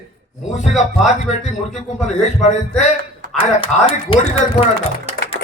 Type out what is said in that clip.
మూసిగా పాతి పెట్టి మురికి కుంపలు వేసి పడేస్తే ఆయన కాలి గోటి సరిపోడంట.